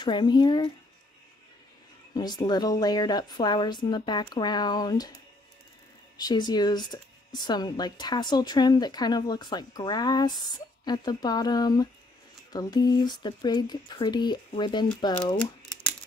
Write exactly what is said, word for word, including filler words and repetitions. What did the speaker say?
Trim here. There's little layered up flowers in the background. She's used some like tassel trim that kind of looks like grass at the bottom. The leaves, the big pretty ribbon bow.